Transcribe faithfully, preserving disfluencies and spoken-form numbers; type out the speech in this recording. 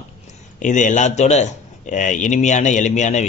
இது எல்லாத்தோட இனிமையான எளிமையான.